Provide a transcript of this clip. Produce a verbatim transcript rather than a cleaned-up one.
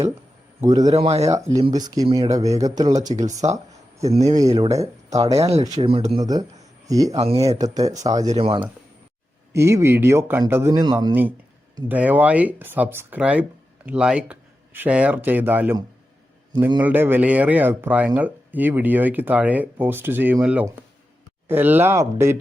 ഗുരുതരമായ ലിംബ് ഇസ്കീമിയയുടെ വേഗത്തിലുള്ള ചികിത്സ എന്നിവയിലൂടെ തടയാൻ ലക്ഷ്യമിടുന്നത് ഈ അങ്ങേയറ്റത്തെ സാഹചര്യമാണ്. ഈ വീഡിയോ കണ്ടതിന് നന്ദി. ദയവായി subscribe, like, share ചെയ്താലും. നിങ്ങളുടെ വിലയേറിയ അഭിപ്രായങ്ങൾ ഈ വീഡിയോയ്ക്ക് താഴെ പോസ്റ്റ് ചെയ്യുമല്ലോ. എല്ലാ അപ്ഡേറ്റ്.